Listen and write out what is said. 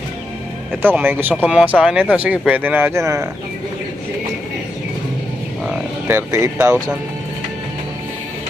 Ito, kung may gustong kumuha sa akin ito, sige, pwede na dyan ah. 38,000.